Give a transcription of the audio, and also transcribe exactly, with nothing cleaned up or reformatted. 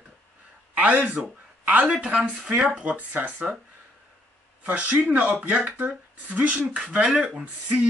Also alle Transferprozesse verschiedener Objekte zwischen Quelle und Ziel.